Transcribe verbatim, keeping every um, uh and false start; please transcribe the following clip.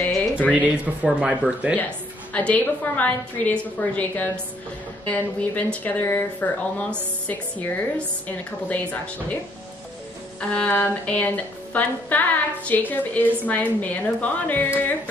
Three days before my birthday. Yes, a day before mine, three days before Jacob's. And we've been together for almost six years, in a couple days actually. Um, and fun fact, Jacob is my man of honor.